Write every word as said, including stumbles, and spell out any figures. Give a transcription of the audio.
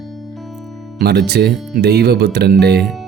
മറിച്ച് ദൈവപുത്രന്റെ.